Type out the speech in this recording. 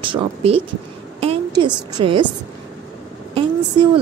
Tropic, anti stress,